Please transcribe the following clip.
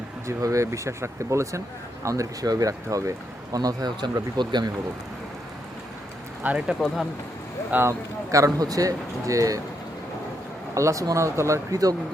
যেভাবে বিশ্বাস রাখতে বলেছেন আমাদেরকে সেভাবে রাখতে হবে, অন্যথায় হচ্ছে আমরা বিপদগামী হব। আর একটা প্রধান কারণ হচ্ছে যে আল্লাহ সুবহানাহু ওয়া তাআলার কৃতজ্ঞ।